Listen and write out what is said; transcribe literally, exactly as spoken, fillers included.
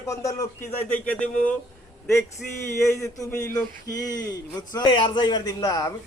কোনটা লক্ষ্মী যাই দেখে দিমু। দেখছি এই যে তুমি লক্ষ্মী, বুঝছো? আর যাইবার দিম না আমি।